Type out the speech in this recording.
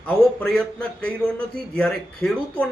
આવો પ્રયત્ન કર્યો નથી. જ્યારે ખેડૂતોને